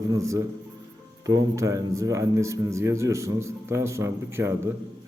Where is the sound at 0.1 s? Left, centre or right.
Centre.